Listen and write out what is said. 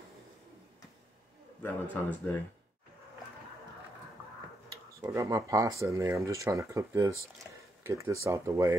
Valentine's Day. So I got my pasta in there. I'm just trying to cook this, get this out the way.